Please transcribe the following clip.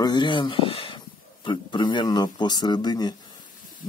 Проверяем примерно посередині.